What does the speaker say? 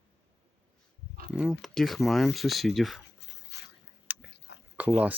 Ну, таких маємо сусідів. Клас.